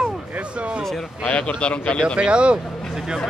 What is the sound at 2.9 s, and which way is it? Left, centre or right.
Speech, centre.